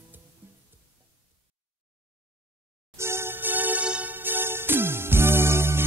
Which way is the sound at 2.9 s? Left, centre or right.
Right.